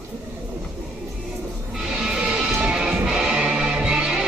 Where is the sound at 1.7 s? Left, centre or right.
Centre.